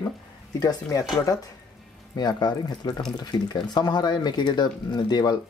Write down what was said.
ඊට පස්සේ මේ ඇතුළටත් මේ ආකාරයෙන් ඇතුළට හොඳට ෆිල් කරන්න. සමහර අය මේකේද දේවල්.